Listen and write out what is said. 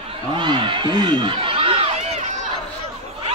2, 3.